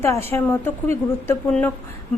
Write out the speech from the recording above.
আসার মতো খুবই গুরুত্বপূর্ণ।